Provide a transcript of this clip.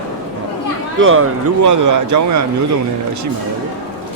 သူကလူဘဝဆိုတာအကြောင်းအရာမျိုးစုံနဲ့တော့ရှိမှာပဲလေ။